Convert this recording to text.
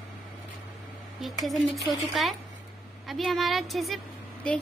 ये अच्छे से मिक्स हो चुका है। अभी हमारा अच्छे से।